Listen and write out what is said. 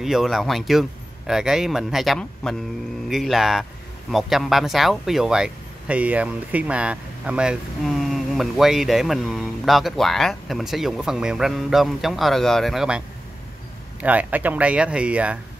Ví dụ là Hoàng Trương, rồi cái mình hai chấm mình ghi là 136 ví dụ vậy. Thì khi mà mình quay để mình đo kết quả thì mình sẽ dùng cái phần mềm random.org này nè các bạn. Rồi ở trong đây á thì.